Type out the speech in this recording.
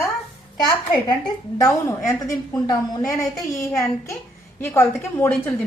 Cap height అంటే down ఎంత దింపుకుంటాము? నేనైతే ఈ హ్యాండ్కి ఈ కొలతకి 3 ఇంచులు.